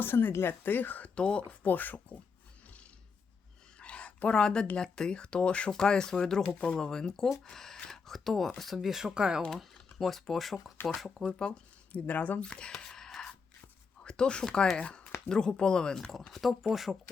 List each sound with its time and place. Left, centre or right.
0.0 s speech: left
1.1 s speech: centre
1.6 s speech: left
3.8 s a sound: centre
4.8 s speech: centre
9.7 s speech: centre
11.3 s speech: centre
11.9 s speech: left
16.1 s speech: centre